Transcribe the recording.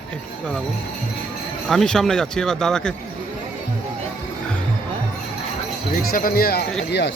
একটু দাদা বল। আমি সামনে যাচ্ছি, এবার দাদাকে। রিক্সাটা নিয়ে এগিয়ে আস।